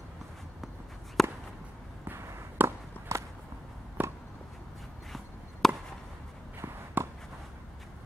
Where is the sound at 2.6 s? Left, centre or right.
Right.